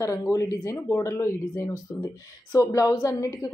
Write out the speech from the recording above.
Rangoli design, బోర్డర్లో ఈ design వస్తుంది. సో బ్లౌజ్ అన్నిటికీ.